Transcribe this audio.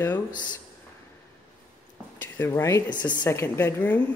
To the right is the second bedroom.